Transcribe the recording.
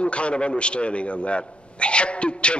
Kind of understanding of that hectic